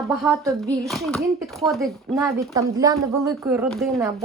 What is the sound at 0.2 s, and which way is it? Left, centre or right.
Speech, centre.